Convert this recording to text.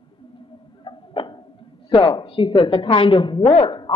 So she says the kind of work